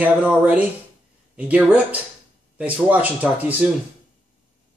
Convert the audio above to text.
Haven't already, and get ripped. Thanks for watching. Talk to you soon.